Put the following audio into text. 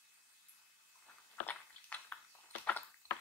(no speech)